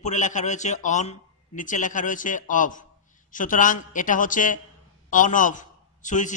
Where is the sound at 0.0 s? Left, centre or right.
Left.